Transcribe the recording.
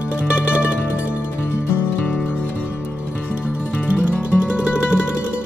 (no speech)